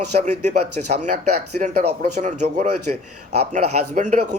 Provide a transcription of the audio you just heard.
সমস্যা বৃদ্ধি পাচ্ছে, সামনে একটা অ্যাক্সিডেন্ট আর অপারেশনের যোগ্য রয়েছে, আপনার হাজব্যান্ডেরও খুব।